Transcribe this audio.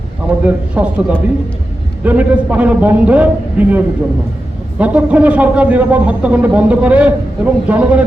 আমাদের ষষ্ঠ দাবি, রেমিটেন্স পাঠানো বন্ধ বিনিয়োগের জন্য। যতক্ষণ সরকার নিরাপদ হত্যাকাণ্ড বন্ধ করে এবং জনগণের।